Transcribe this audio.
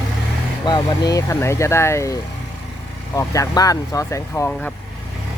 ว่าวันนี้คันไหนจะได้ ออกจากบ้านสอแสงทองครับ